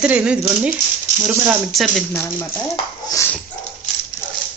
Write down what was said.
నేను ఇదిగోండి మురుమురా మిక్చర్ తింటున్నాను అనమాట.